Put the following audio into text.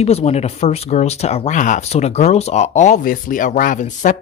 She was one of the first girls to arrive. So the girls are obviously arriving separately.